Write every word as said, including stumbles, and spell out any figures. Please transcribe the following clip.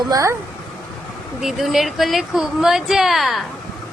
মা, দিদুনের কোলে খুব মজা।